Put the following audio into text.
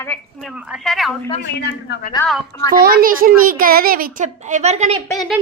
అదే మేము సరే అవసరం లేదంటున్నావు కదా, ఒక్క మాట. ఫోన్ చేసింది నీకు కదా దేవి, ఎవరికైనా చెప్పేది అంటే.